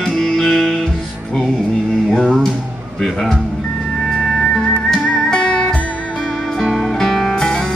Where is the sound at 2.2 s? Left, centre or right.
Centre.